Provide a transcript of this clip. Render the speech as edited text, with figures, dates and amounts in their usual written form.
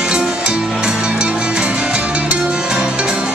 (no speech)